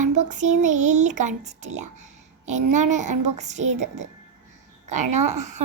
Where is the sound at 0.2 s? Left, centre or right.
Right.